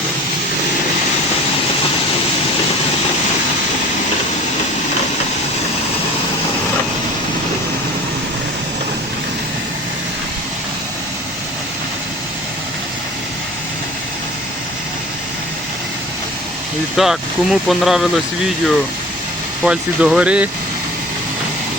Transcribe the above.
І так, кому понравилось відео, пальці догори.